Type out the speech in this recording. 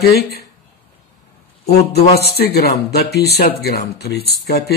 От 20 грамм до 50 грамм 30 копеек.